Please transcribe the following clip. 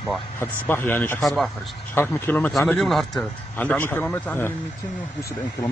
هاد الصباح يعني شحال؟ الصباح خرجت. شحال من كيلومتر عندك؟ اليوم نهار الثالث. عندك شحال كيلومتر؟ عندي 271 كيلومتر.